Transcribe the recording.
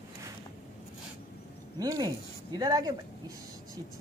मिमी इधर आके।